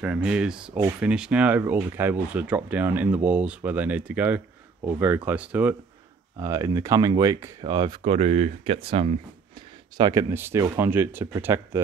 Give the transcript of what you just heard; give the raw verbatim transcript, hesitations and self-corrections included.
Room here is all finished now. All the cables are dropped down in the walls where they need to go, or very close to it. Uh, in the coming week, I've got to get some, start getting this steel conduit to protect the